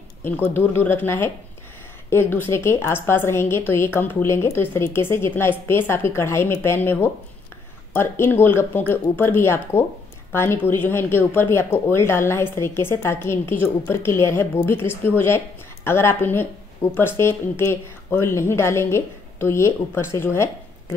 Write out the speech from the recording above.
इनको दूर दूर रखना है, एक दूसरे के आसपास रहेंगे तो ये कम फूलेंगे। तो इस तरीके से जितना स्पेस आपकी कढ़ाई में, पैन में हो, और इन गोलगप्पों के ऊपर भी आपको पानी पूरी जो है इनके ऊपर भी आपको ऑयल डालना है इस तरीके से, ताकि इनकी जो ऊपर की लेयर है वो भी क्रिस्पी हो जाए। अगर आप इन्हें ऊपर से इनके ऑयल नहीं डालेंगे तो ये ऊपर से जो है।